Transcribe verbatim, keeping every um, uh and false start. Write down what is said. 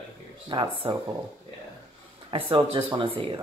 Here. So, That's so cool. yeah. I still just want to see.